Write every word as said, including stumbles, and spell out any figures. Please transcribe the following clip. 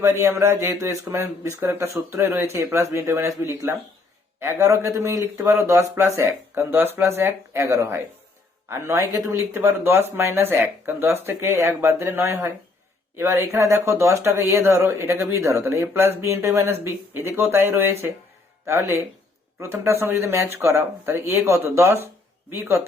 পারি আমরা, যেহেতু এ square minus B square একটা সূত্রই রয়েছে, A plus B into minus B লিখলাম। এগারোকে তুমি লিখতে পারো দশ প্লাস এক, কারণ দশ প্লাস এক এগারো হয়। আর নয়কে তুমি লিখতে পারো দশ মাইনাস এক, কারণ দশ থেকে এক বাদ দিলে নয় হয়। এবার এখানে দেখো, দশটাকে এ ধরো, এটাকে বি ধরো, তাহলে A plus B into minus B, এদিকেও তাই রয়েছে। তাহলে প্রথমটার সঙ্গে যদি ম্যাচ করাও, তাহলে এ কত? দশ। বি কত?